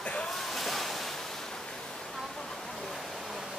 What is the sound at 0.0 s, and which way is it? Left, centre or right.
Waves, left.